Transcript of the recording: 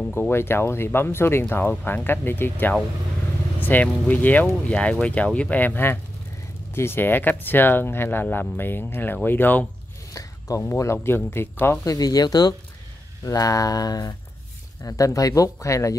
Dụng cụ quay chậu thì bấm số điện thoại khoảng cách để chỉ chậu, xem video dạy quay chậu giúp em ha. Chia sẻ cách sơn hay là làm miệng hay là quay đôn. Còn mua lộc rừng thì có cái video trước là tên Facebook hay là.